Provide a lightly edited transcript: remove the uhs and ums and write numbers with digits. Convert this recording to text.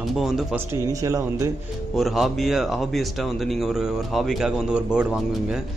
நம்ம வந்து ஃபஸ்ட்டு இனிஷியலாக வந்து ஒரு ஹாபியஸ்ட்டாக வந்து நீங்கள் ஒரு ஹாபிக்காக வந்து ஒரு பேர்டு வாங்குவீங்க.